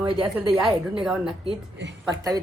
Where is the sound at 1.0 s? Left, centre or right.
Centre.